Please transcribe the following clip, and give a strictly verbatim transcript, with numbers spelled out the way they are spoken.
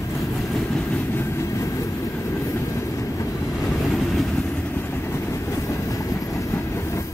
(no speech)